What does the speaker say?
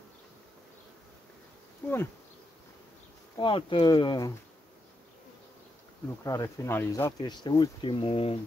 Bun. O altă lucrare finalizată este ultimul.